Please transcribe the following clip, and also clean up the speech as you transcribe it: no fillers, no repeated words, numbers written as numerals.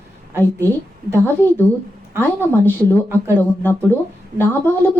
అయితే దావీదు ఆయన మనుషులు అక్కడ ఉన్నప్పుడు నాబాలుకు